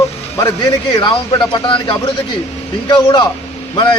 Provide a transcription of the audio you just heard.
మరి దీనికి రామాయంపేట పట్టణానికి అభివృద్ధికి ఇంకా కూడా మన